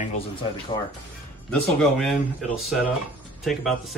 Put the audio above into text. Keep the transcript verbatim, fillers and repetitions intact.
Angles inside the car. This will go in, it'll set up, take about the same.